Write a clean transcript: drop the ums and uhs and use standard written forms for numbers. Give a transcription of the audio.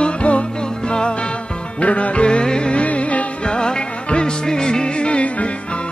Δόνα, ουρνα ευχαριστή.